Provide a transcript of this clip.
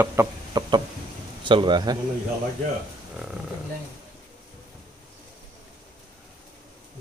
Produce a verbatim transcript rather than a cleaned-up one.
टप टप टप टप चल रहा है।